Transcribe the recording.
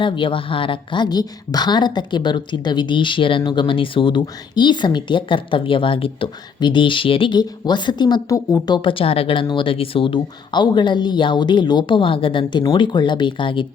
ವ್ಯವಹಾರಕ್ಕಾಗಿ ಭಾರತಕ್ಕೆ ಬರುತ್ತಿದ್ದ ವಿದೇಶಿಯರನ್ನು ಗಮನಿಸುವುದು ಈ ಸಮಿತಿಯ ಕರ್ತವ್ಯವಾಗಿತ್ತು. ವಿದೇಶಿಯರಿಗೆ ವಸತಿ ಮತ್ತು ಊಟೋಪಚಾರಗಳನ್ನು ಒದಗಿಸುವುದು, ಅವುಗಳಲ್ಲಿ ಯಾವುದೇ ಲೋಪವಾಗದಂತೆ ನೋಡಿಕೊಳ್ಳಬೇಕಾಗಿತ್ತು.